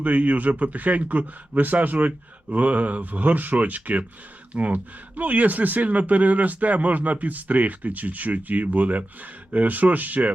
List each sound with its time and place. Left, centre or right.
0.0 s speech: right